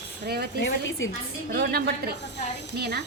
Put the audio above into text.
Revathi Revathi silks. Road number 3. నేనా?